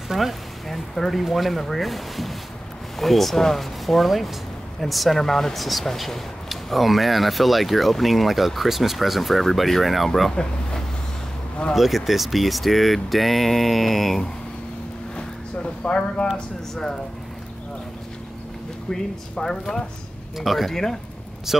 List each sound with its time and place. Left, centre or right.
0.1 s speech: centre
10.3 s speech: centre
11.7 s speech: centre
15.1 s a sound: left
16.7 s speech: centre
18.9 s speech: centre
20.3 s speech: centre
20.7 s speech: centre
21.5 s speech: centre